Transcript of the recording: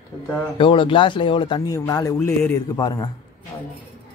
எவ்வளோ கிளாஸில் எவ்வளோ தண்ணி மேலே உள்ளே ஏறி இருக்குது பாருங்கள்.